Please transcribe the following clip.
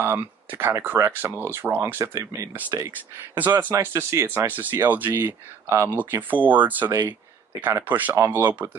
to kind of correct some of those wrongs if they've made mistakes. And so that's nice to see. It's nice to see LG looking forward, so they kind of push the envelope with the